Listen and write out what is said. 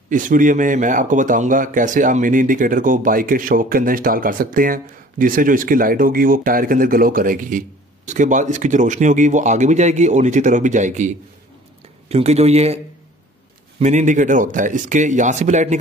इस वीडियो में मैं आपको बताऊंगा कैसे आप मिनी इंडिकेटर को बाइक के शॉक के अंदर इंस्टॉल कर सकते हैं, जिससे जो इसकी लाइट होगी वो टायर के अंदर ग्लो करेगी। उसके बाद इसकी जो रोशनी होगी वो आगे भी जाएगी और नीचे तरफ भी जाएगी, क्योंकि जो ये मिनी इंडिकेटर होता है इसके यहाँ से भी लाइट।